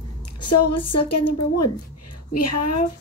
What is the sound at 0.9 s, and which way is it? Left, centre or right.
A woman's voice, left.